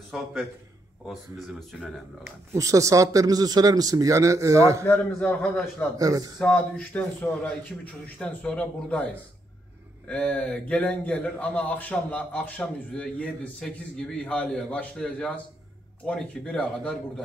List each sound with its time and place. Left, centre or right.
0.1 s a man's voice: centre
1.7 s a man's voice: centre
2.5 s speech: right
4.8 s a man's voice: left
5.9 s speech: right
6.5 s a man's voice: left